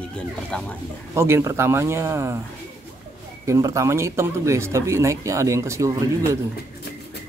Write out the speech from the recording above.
Gen pertamanya. Oh, gen pertamanya. Gen pertamanya hitam tuh guys, tapi naiknya ada yang ke silver juga tuh.